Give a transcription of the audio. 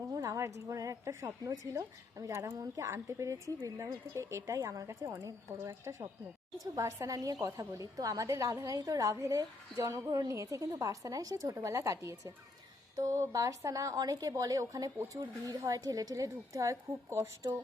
মোহন আমার জীবনের একটা স্বপ্ন ছিল, আমি রাধামোহনকে আনতে পেরেছি বৃন্দাবন থেকে, এটাই আমার কাছে অনেক বড় একটা স্বপ্ন। কিছু বারসানা নিয়ে কথা বলি। তো আমাদের রাধারানী তো রাভেলে জন্মগ্রহণ নিয়েছে, কিন্তু বারসানায় সে ছোটোবেলা কাটিয়েছে। তো বারসানা অনেকে বলে ওখানে প্রচুর ভিড় হয়, ঠেলে ঠেলে ঢুকতে হয়, খুব কষ্ট।